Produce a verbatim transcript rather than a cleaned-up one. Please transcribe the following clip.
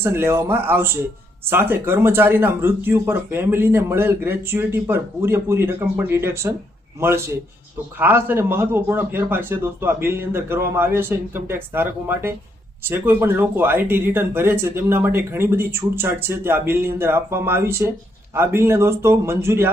લેવામાં આવશે. સાથે કર્મચારીના મૃત્યુ પર ફેમિલીને મળેલ ગ્રેચ્યુઇટી પર પૂરેપૂરી રકમ પણ ડિડક્શન મળશે. તો ખાસ અને મહત્વપૂર્ણ ફેરફાર છે દોસ્તો, આ બિલની અંદર કરવામાં આવ્યા છે ઇન્કમ ટેક્સ ધારકો માટે. જે કોઈ પણ લોકો IT return ભરે છે તેમના માટે ઘણી બધી છૂટછાટ છે તે આ બિલની અંદર આપવામાં આવી છે. આ બિલને દોસ્તો મંજૂરી.